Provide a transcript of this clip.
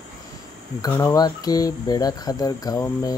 गणवा के बेड़ा खादर गांव में।